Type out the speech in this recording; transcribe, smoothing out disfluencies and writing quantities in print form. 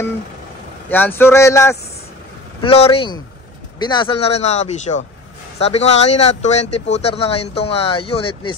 Yan, Surelas Flooring. Binasal na rin mga kabisyo. Sabi ko nga kanina, 20 footer na ngayon tong unit ni